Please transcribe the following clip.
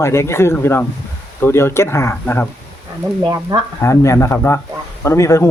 อยแดงก็คือพี่น้อง ตัวเดียว75นะครับ มันแม่นเนาะ หารแมนนะครับเนาะ จ้ะ มันมีไฟหู